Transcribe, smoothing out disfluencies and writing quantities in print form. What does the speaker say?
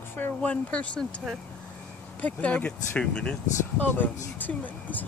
For one person to pick their... They get 2 minutes. Oh, they get 2 minutes.